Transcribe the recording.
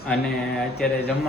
અને અત્યારે જમવા.